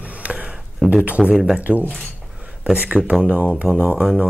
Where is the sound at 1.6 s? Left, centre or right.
Right.